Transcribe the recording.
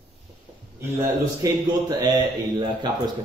Lo scapegoat è il capro.